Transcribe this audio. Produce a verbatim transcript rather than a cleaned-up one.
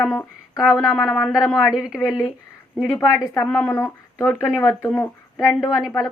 కావున మనమందరము అడవికి వెళ్ళి నిడిపాటి స్తంభమును తోడ్కొని వత్తుము రండు అని పలుకు.